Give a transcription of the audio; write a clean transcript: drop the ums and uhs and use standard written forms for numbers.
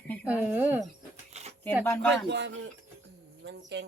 เออ แกงบ้านบ้าน มันแกง